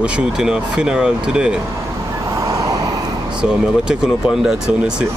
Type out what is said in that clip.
We're shooting a funeral today. So I'm going to take on up on that so you see